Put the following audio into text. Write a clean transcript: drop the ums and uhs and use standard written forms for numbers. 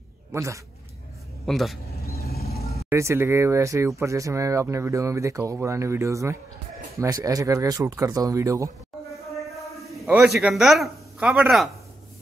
बंदर बंदर चले गए वैसे ही ऊपर, जैसे मैं अपने वीडियो में भी देखा होगा पुराने वीडियोस में, मैं ऐसे करके शूट करता हूँ वीडियो को। ओ सिकंदर कहाँ पड़ रहा?